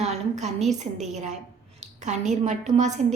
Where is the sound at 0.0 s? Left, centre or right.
Right.